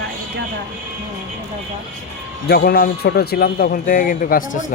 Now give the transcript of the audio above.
গাঁদা, হ্যাঁ, গাঁদা গাছ। যখন আমি ছোট ছিলাম তখন থেকে কিন্তু গাছটা ছিল।